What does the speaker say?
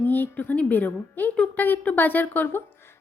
নিয়ে একটুখানি বেরোবো, এই টুকটাক একটু বাজার করব।